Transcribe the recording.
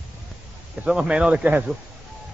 Que somos menores que Jesús.